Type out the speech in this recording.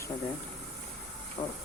Şöyle.